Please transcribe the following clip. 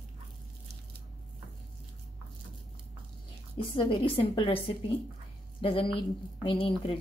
This is a very simple recipe, doesn't need many ingredients.